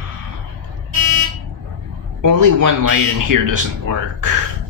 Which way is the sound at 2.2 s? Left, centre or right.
Right.